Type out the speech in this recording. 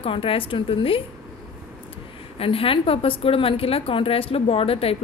Contrast ఉంటుంది. And hand purpose కూడా మనకి ఇలా కాంట్రాస్ట్లో బార్డర్ టైప్.